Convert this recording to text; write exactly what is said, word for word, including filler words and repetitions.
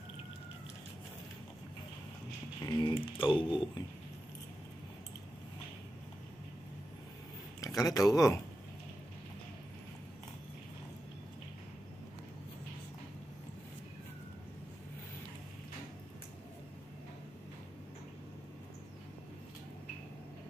Hmm, tahu. Kalau tahu kau.